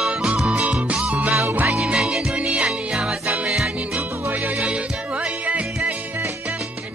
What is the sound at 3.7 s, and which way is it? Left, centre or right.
Music, right.